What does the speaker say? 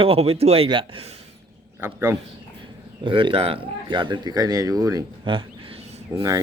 บอกไปทั่วอีกละ ครับจอม เออ จ้า กาดจังสิไคแน่อยู่นี่ ฮะ ผมไง